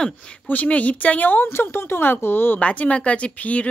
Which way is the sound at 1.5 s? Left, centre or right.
Left.